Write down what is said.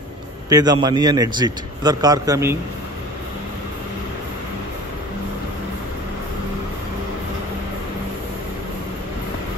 Pay the money and exit. Other car coming.